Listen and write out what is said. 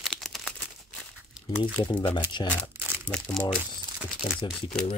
He's definitely the Machamp, like the more expensive secret rare.